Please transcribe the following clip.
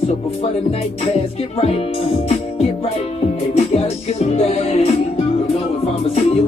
So before the night pass, get right, get right. Hey, we got a good thing. Don't know if I'ma see you.